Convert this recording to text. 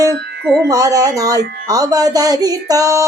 குமரனாய் அவதரித்தாய்.